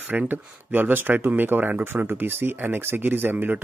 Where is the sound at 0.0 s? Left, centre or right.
Right.